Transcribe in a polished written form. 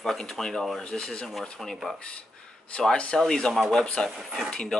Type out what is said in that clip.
Fucking $20. This isn't worth 20 bucks. So I sell these on my website for $15.